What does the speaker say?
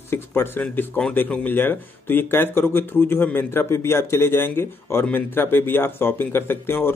6% discount देखने को मिल जाएगा। तो ये कैश करो के थ्रू जो है मिंत्रा पे भी आप चले जाएंगे और मिंत्रा पे भी आप शॉपिंग कर सकते हैं और।